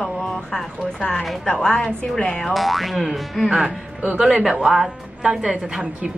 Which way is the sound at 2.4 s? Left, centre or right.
Centre.